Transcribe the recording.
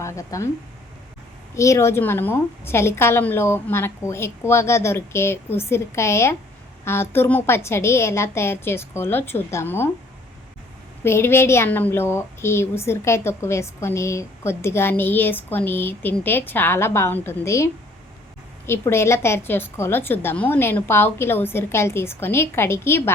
స్వాగతం. ఈరోజు మనము చలికాలంలో మనకు ఎక్కువగా దొరికే ఉసిరికాయ తురుము పచ్చడి ఎలా తయారు చేసుకోవాలో చూద్దాము. వేడివేడి అన్నంలో ఈ ఉసిరికాయ తొక్కు వేసుకొని కొద్దిగా నెయ్యి వేసుకొని తింటే చాలా బాగుంటుంది. ఇప్పుడు ఎలా తయారు చేసుకోవాలో చూద్దాము. నేను పావు కిలో ఉసిరికాయలు తీసుకొని కడిగి.